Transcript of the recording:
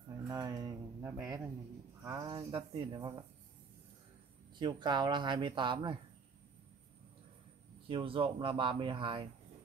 Cái này nó bé này khá đắt tiền đấy bác ạ. Chiều cao là 28 này, chiều rộng là 32.